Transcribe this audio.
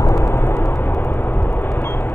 (no speech)